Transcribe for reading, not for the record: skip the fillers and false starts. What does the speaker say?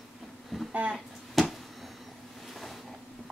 R.